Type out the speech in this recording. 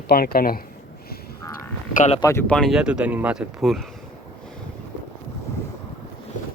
પાણકાના કાલે પાછું પાણી જતું હતું એની માથે ફૂલ.